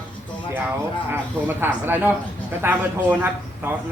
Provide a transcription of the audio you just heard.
เดี๋ยวโทรมาถามก็ได้เนาะก็ตามเบอร์โทรนะครับต่อ